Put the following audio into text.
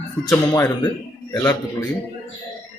சூட்சமமாக இருந்து எல்லாத்துக்குள்ளேயும்.